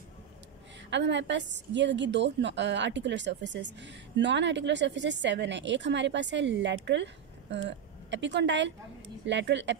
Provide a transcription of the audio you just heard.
अब हमारे पास ये होगी दो articular surfaces. Non articular surfaces 7 है। एक हमारे पास है lateral epicondyle, lateral.